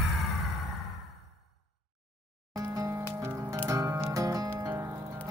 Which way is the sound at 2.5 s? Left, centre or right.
Right.